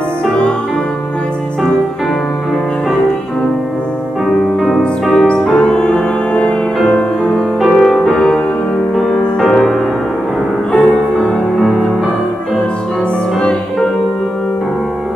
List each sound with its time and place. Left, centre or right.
4.6 s music: centre
5.5 s music: centre
7.6 s music: centre
8.9 s music: centre
10.7 s music: centre